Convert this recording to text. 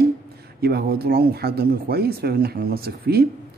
يبقى هو طول عمره حد ضميره كويس، فإن إحنا نثق فيه.